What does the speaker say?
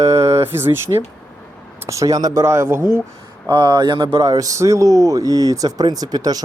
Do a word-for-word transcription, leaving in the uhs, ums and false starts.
Фізичні, що я набираю вагу, а, я набираю силу, і це, в принципі, те, що.